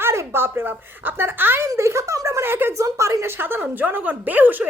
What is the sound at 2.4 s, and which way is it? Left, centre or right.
Speech, right.